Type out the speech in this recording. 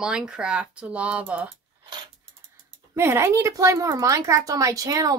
Minecraft lava. Man, I need to play more Minecraft on my channel.